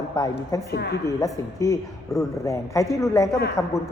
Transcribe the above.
ไปมีทั้งสิ่งที่ดีและสิ่งที่รุนแรง ใครที่รุนแรงก็ไปทำบุญ